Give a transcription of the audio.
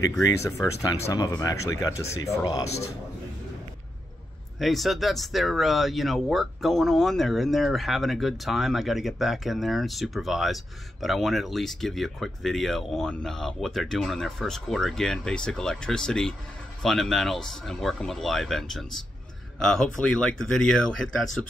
Degrees, the first time some of them actually got to see frost. Hey, so that's their, work going on. They're in there having a good time. I got to get back in there and supervise, but I wanted to at least give you a quick video on what they're doing in their first quarter. Again, basic electricity, fundamentals, and working with live engines. Hopefully you liked the video. Hit that subscribe.